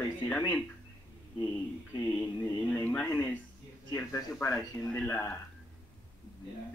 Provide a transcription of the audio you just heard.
Estiramiento, que en la imagen es cierta separación de la.